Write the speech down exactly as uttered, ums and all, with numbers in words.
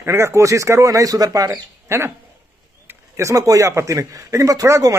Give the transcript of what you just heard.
इनका कोशिश करो, नहीं सुधर पा रहे, है ना, इसमें कोई आपत्ति नहीं। लेकिन बस थोड़ा।